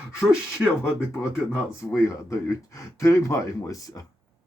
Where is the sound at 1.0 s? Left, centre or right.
Centre.